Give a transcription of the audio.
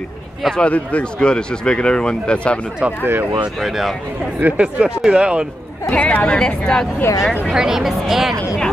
That's why I think the thing's good. It's just making everyone that's having a tough day at work right now. Especially that one. Apparently this dog here, her name is Annie.